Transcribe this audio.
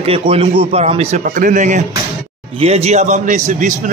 के कोयलों के ऊपर हम इसे पकने देंगे। ये जी अब हमने इसे 20 मिनट।